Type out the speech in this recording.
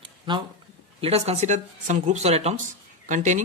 Now let us consider some groups or atoms containing